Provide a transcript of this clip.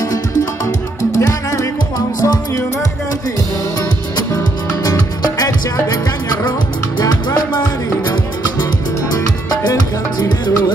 Tiene mi Cuba un son y una cantina hecha de caña, ron y agua marina. El cantinero.